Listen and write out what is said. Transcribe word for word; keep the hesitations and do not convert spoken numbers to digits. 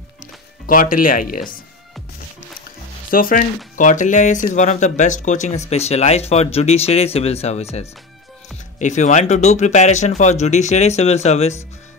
Kautilya I A S. So friend, Kautilya I A S is one of the best coaching specialized for judiciary civil services. If you want to do preparation for judiciary civil service,